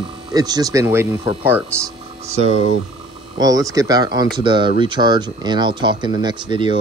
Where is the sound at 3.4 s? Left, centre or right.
Centre.